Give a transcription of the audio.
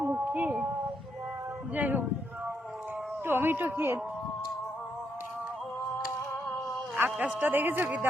মুখে। যাই হোক, টমেটো ক্ষেত। আকাশটা দেখেছো কি?